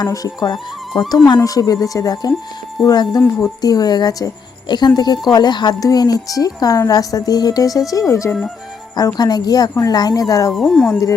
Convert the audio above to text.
মানসিক করা। কত মানুষে বেঁধেছে দেখেন, পুরো একদম ভর্তি হয়ে গেছে। এখান থেকে কলে হাত ধুয়ে নিচ্ছি, কারণ রাস্তা দিয়ে হেঁটে এসেছি ওই জন্য। আর ওখানে গিয়ে এখন লাইনে দাঁড়াবো মন্দিরের।